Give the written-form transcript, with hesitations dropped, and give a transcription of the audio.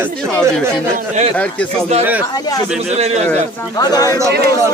Değil mi alıyor şimdi? Herkes alıyor. Kızımızı veriyoruz artık.